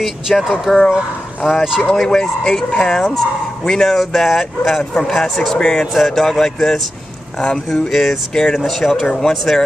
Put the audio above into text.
Gentle girl. She only weighs 8 pounds. We know that from past experience, a dog like this who is scared in the shelter, once they're